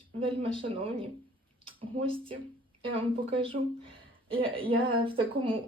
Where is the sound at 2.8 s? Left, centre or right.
Right.